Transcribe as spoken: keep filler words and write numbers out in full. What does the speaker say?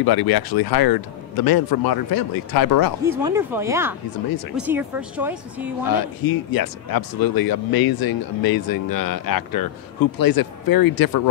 Anybody. We actually hired the man from Modern Family, Ty Burrell. He's wonderful, yeah. He's amazing. Was he your first choice? Was he who you wanted? Uh, he, yes, absolutely. Amazing, amazing uh, actor who plays a very different role.